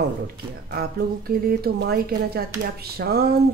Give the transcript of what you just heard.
Download किया। आप लोगों के लिए तो माँ ही कहना चाहती है, आप शांत।